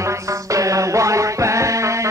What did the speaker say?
Their white.